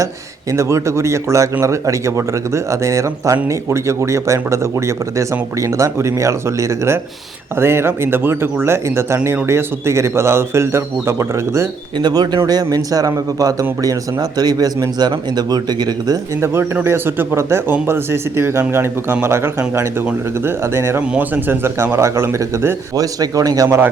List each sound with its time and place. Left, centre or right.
0.5 s speech: right
11.9 s speech: right
12.7 s speech: right
16.4 s speech: right
23.2 s speech: right
23.6 s speech: right